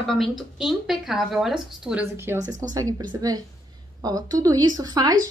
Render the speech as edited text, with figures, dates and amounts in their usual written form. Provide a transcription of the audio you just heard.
Acabamento impecável, olha as costuras aqui, ó, vocês conseguem perceber? Ó, tudo isso faz